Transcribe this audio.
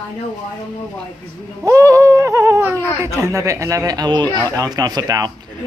I know why. I don't know why, because we don't. Oh, I love it. I love it. I love it. I was going to flip out.